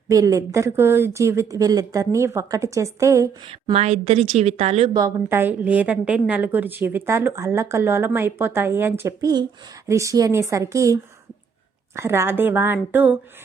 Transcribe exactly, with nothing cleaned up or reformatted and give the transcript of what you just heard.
వీళ్ళిద్దరు జీవిత వీళ్ళిద్దరినీ ఒక్కటి చేస్తే మా ఇద్దరి జీవితాలు బాగుంటాయి, లేదంటే నలుగురు జీవితాలు అల్లకల్లోలం అయిపోతాయి అని చెప్పి రిషి అనేసరికి రాదేవా అంటూ.